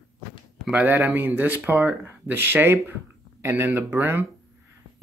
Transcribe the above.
By that I mean this part, the shape, and then the brim.